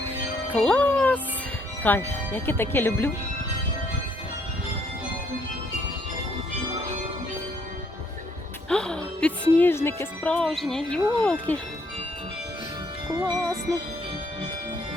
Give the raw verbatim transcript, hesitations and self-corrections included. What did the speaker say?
Клас! Кайф, як я таке люблю. А, підсніжники справжні, йолки. Класно.